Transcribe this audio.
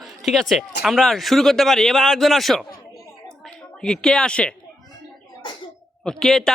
ঠিক আছে, আমরা শুরু করতে পারি। এবার আরেকজন আসো। কে আসে? কে?